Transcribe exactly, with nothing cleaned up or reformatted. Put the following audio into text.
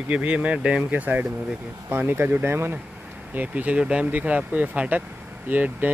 क्योंकि अभी मैं डैम के साइड में हूँ। देखिए पानी का जो डैम है ना, ये पीछे जो डैम दिख रहा है आपको, ये फाटक, ये डैम।